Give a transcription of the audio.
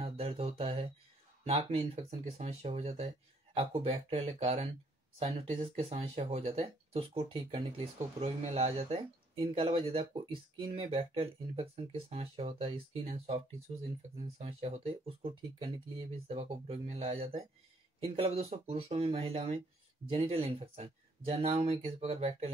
दर्द होता है, नाक में इन्फेक्शन की समस्या हो जाता है, आपको बैक्टीरियल के कारण साइनोटाइटिस की समस्या हो जाता है, तो उसको ठीक करने के लिए इसको प्रयोग में लाया जाता है। इनके अलावा यदि आपको स्किन में बैक्टीरियल इन्फेक्शन की समस्या होता है, skin and soft tissues infection की समस्या होती है, उसको ठीक करने के लिए भी इस दवा को प्रयोग में लाया जाता है। इनके अलावा दोस्तों पुरुषों में, महिला में जेनिटल इन्फेक्शन, जननांग में किसी प्रकार बैक्टीरियल।